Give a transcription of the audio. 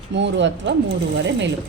3 ಅಥವಾ 3.5 ಮೇಲಕ್ಕೆ.